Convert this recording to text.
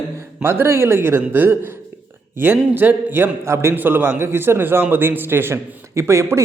மதுரையில் இருந்து NZM அப்படின்னு சொல்லுவாங்க, ஹிசர் நிசாமுதீன் ஸ்டேஷன். இப்போ எப்படி